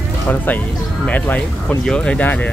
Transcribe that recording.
เขาใส่แมสไว้คนเยอะเลยได้เลย